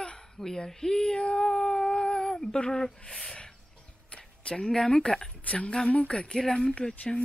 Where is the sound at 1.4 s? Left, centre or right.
Centre.